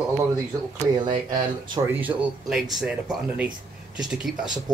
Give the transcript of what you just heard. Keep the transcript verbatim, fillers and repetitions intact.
Got a lot of these little clear leg, uh, sorry, these little legs there to put underneath just to keep that support.